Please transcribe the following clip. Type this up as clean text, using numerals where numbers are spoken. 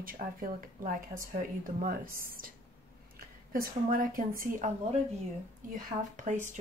Which I feel like has hurt you the most. Because from what I can see, a lot of you, you have placed